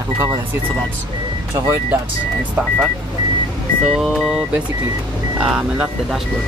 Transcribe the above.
To cover the seats so that to avoid dirt and stuff. Eh? So basically, and that's the dashboard.